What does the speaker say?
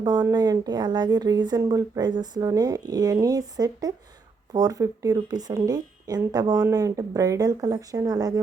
బాగున్నాయంటే అలాగే reasonable ప్రైజెస్లోనే any set 450 rupees అండి. ఎంత బాగున్నాయంటే బ్రైడల్ కలెక్షన్ అలాగే.